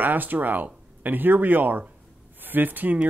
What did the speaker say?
Asked her out. And here we are, 15 years.